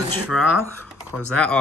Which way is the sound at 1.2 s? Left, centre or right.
Centre.